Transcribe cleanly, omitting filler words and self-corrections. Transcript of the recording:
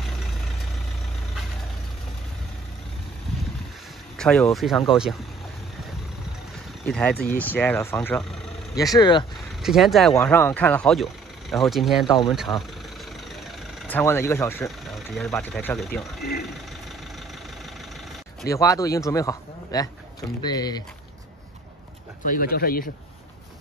车友非常高兴，一台自己喜爱的房车，也是之前在网上看了好久，然后今天到我们厂参观了1个小时，然后直接就把这台车给定了。礼花都已经准备好，来准备做一个交车仪式。